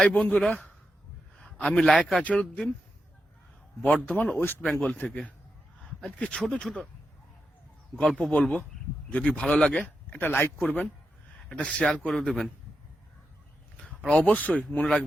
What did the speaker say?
High বন্ধুরা, আমি লায়েক Azharuddin, Bardhaman West Bengal থেকে। আজকে ছোট ছোট গল্প বলবো, যদি ভালো লাগে একটা লাইক করবেন, একটা শেয়ার করে দেবেন, আর অবশ্যই মনে রাখবেন।